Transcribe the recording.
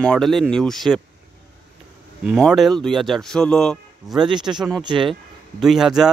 মডেলের new shape, model 2016, registration হচ্ছে 2000।